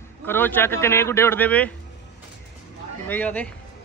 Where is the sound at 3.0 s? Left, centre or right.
Centre.